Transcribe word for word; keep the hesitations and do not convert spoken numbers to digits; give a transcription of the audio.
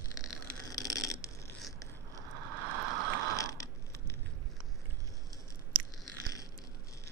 (no speech)